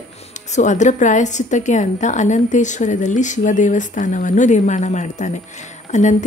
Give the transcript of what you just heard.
So ಅದರ ಪ್ರಾಯಶ್ಚಿತ್ತಕ್ಕೆ ಅಂತ ಅನಂತೇಶ್ವರದಲ್ಲಿ ಶಿವ ದೇವಸ್ಥಾನವನ್ನು ನಿರ್ಮಾಣ ಮಾಡ್ತಾನೆ.